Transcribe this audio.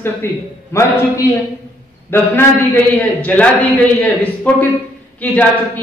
संस्कृति मर चुकी है, दफना दी गई है, जला दी गई है, विस्फोटित की जा चुकी।